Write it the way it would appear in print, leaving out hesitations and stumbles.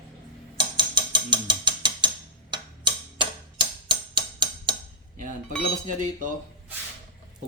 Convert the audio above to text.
Yan, paglabas niya dito,